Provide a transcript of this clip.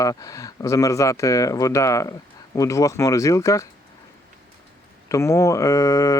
Замерзати вода у двох морозилках. Тому.